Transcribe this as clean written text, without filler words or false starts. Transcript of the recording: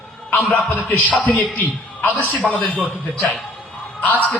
আমরা আপনাদেরকে সাথে নিয়ে একটি আদর্শিক বাংলাদেশ গড়ে তুলতে চাই। আজকে।